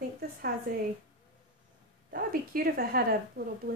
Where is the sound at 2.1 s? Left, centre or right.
Right.